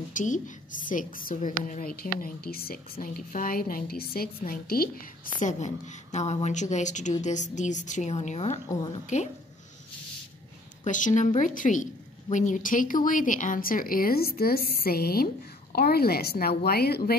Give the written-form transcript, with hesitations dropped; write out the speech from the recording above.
96. So we're going to write here 96, 95, 96, 97. Now I want you guys to do these three on your own, okay? Question number 3. When you take away, the answer is the same or less. Now, when